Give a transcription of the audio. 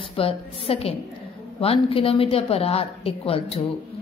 Per second. 1 kilometer per hour equal to